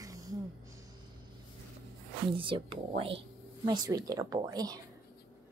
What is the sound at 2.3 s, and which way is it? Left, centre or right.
Speech, right.